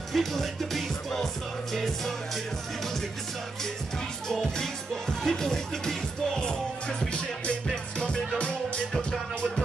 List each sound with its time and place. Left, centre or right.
0.1 s music: centre
4.3 s music: centre; by 8.8 s left